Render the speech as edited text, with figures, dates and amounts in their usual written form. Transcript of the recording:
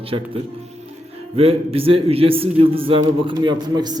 Ve bize ücretsiz yıldızname bakımı yaptırmak isteyen